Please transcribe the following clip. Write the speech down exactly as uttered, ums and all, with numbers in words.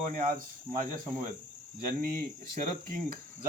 आणि आज माझ्या समवेत ज्यांनी शरद किंग.